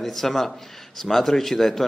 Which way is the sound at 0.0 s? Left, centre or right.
Centre.